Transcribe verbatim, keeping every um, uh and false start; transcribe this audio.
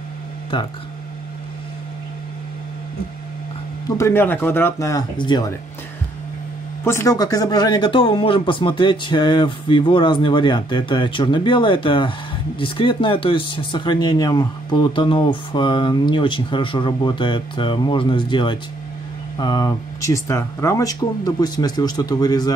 Так. Ну, примерно квадратное сделали. После того, как изображение готово, мы можем посмотреть в его разные варианты. Это черно-белое, это дискретное, то есть с сохранением полутонов, не очень хорошо работает. Можно сделать чисто рамочку, допустим, если вы что-то вырезаете.